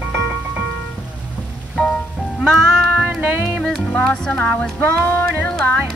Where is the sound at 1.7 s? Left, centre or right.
Centre.